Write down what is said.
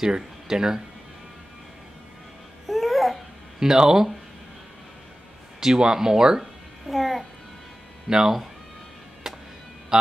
Your dinner? No? Do you want more? No. No?